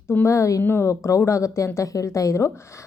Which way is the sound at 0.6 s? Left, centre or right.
Left.